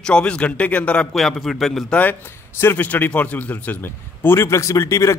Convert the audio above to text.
24 घंटे के अंदर आपको यहाँ पे फीडबैक मिलता है सिर्फ study for civil services में। पूरी फ्लेक्सिबिलिटी भी।